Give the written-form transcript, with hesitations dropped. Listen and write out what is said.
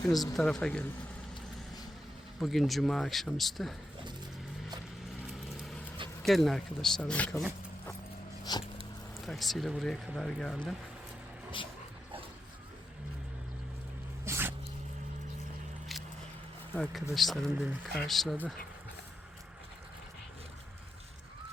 Hepiniz bu tarafa gelin. Bugün cuma akşamüstü. Gelin arkadaşlar bakalım. Taksiyle buraya kadar geldim. Arkadaşlarım beni karşıladı.